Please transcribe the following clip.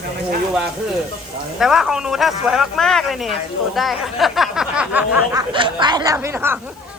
หูอยู่ว่าคือ แต่ว่าของหนูถ้าสวยมากๆเลยนี่ตดได้ค่ะ ไปแล้วพี่น้อง